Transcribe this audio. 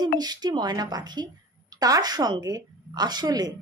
মিষ্টি ময়না পাখি, তার সঙ্গে আসলে।